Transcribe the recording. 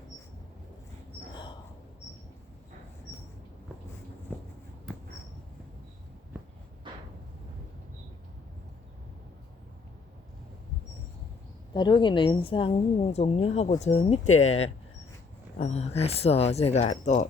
다롱이는 영상 종료하고 저 밑에 가서 제가 또.